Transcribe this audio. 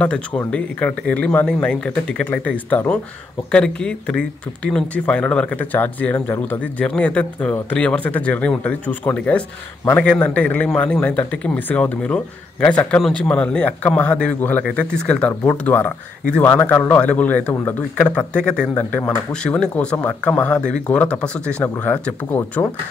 తెచ్చుకోండి. ఇక్కడ early morning 9కి అయితే టికెట్లు అయితే ఇస్తారు. ఒక్కరికి 350 నుంచి 500 వరకు అయితే ఛార్జ్ చేయడం జరుగుతుంది. జర్నీ అయితే 3 అవర్స్ అయితే జర్నీ ఉంటుంది, చూసుకోండి గైస్. మనకేంటంటే ఎర్లీ మార్నింగ్ 9:30కి మిస్ కావద్దు మీరు గైస్. అక్కడ నుంచి మనల్ని అక్క మహాదేవి గుహలకైతే తీసుకెళ్తారు బోట్ ద్వారా. ఇది వానాకాలంలో అవైలబుల్గా అయితే ఉండదు. ఇక్కడ ప్రత్యేకత ఏంటంటే మనకు శివుని కోసం అక్క మహాదేవి ఘోర తపస్సు చేసిన గృహ చెప్పుకోవచ్చు.